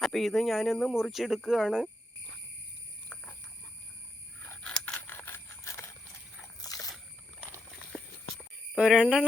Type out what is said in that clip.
അപ്പോൾ ഇത് ഞാനൊന്ന് മുറിച്ചെടുക്കുകയാണ്. ഇപ്പോൾ രണ്ടെണ്ണം.